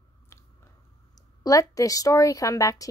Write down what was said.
Let this story come back to